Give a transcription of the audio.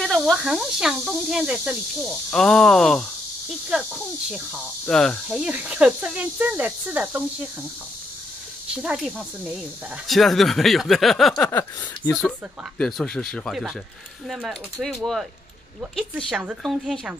觉得我很想冬天在这里过。一个空气好，还有一个这边真的吃的东西很好，其他地方是没有的。其他地方没有的。你说实话，对，说实话就是。那么，所以我一直想着冬天想。